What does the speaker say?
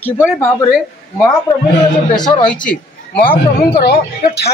କିଭଳି ଭାବରେ ମହାପ୍ରଭୁଙ୍କର ଯେଉଁ ବେଶ ରହିଛି, ମହାପ୍ରଭୁଙ୍କର।